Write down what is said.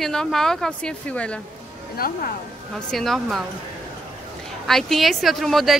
Normal ou calcinha fio ela? É normal. Calcinha normal. Aí tem esse outro modelo.